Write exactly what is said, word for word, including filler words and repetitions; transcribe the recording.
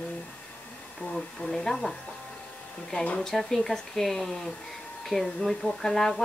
Por, por el agua, porque hay muchas fincas que, que es muy poca el agua.